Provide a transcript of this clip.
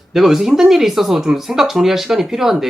내가 요새 힘든 일이 있어서 좀 생각 정리할 시간이 필요한데.